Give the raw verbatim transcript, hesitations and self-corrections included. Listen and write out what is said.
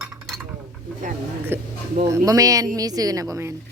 คือกัน บ่ บ่แมนมีชื่อนะบ่แมน.